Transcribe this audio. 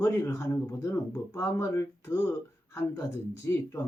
머리를 하는 것보다는 뭐 빠마를 더 한다든지 또.